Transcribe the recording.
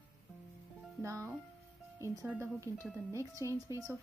Now insert the hook into the next chain space of